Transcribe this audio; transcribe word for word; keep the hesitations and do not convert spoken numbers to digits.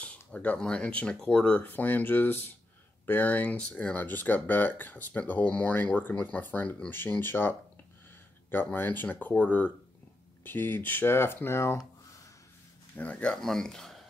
I got my inch and a quarter flanges, bearings, and I just got back. I spent the whole morning working with my friend at the machine shop. Got my inch and a quarter keyed shaft now, and I got my